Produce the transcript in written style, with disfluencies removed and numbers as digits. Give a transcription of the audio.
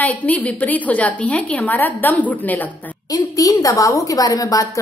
इतनी विपरीत हो जाती हैं कि हमारा दम घुटने लगता है। इन तीन दबावों के बारे में बात।